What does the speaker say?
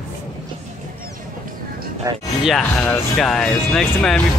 Yes, guys, next to Miami.